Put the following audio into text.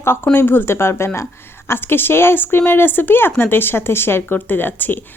কখনোই ভুলতে পারবে না। আজকে সেই আইসক্রিমের রেসিপি আপনাদের সাথে শেয়ার করতে যাচ্ছি।